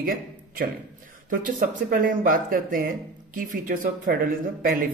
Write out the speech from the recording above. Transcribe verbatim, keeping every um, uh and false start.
ठीक है, चलिए तो अच्छा, सबसे पहले हम बात करते हैं की features of federalism. पहले।